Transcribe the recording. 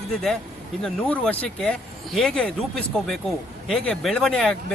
ಇದೆ. ಇನ್ನು 100 ವರ್ಷಕ್ಕೆ ಹೇಗೆ ರೂಪಿಸ್ಕೋಬೇಕು, ಹೇಗೆ ಬೆಳವಣಿಗೆ ಆಗಬೇಕು.